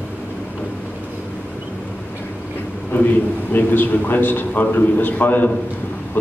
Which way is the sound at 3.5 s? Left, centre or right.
Left.